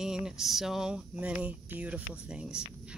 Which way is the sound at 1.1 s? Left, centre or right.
Centre.